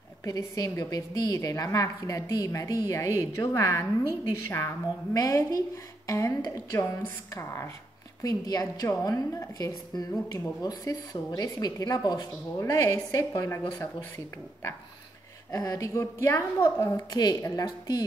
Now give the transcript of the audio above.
Per esempio, per dire la macchina di Maria e Giovanni, diciamo Mary and John's car. Quindi a John, che è l'ultimo possessore, si mette l'apostrofo con la S e poi la cosa posseduta. Ricordiamo che l'articolo